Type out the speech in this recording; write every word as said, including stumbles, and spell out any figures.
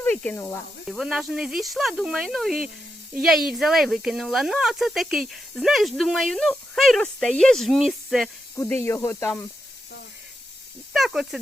Викинула. Вона ж не зійшла, думаю, ну і я її взяла і викинула. Ну, а це такий, знаєш, думаю, ну, хай росте, є ж місце, куди його там. Так оце.